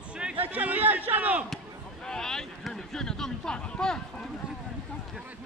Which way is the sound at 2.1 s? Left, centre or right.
Centre.